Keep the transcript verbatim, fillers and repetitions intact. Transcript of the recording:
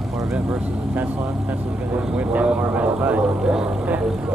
Corvette versus a Tesla. Tesla's gonna whip that Corvette's butt.